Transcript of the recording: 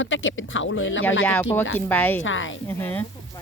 จะเก็บเป็นเถาเลยแล้วเวลา ยาวๆเพราะว่ากินใบ ใช่ อือฮะ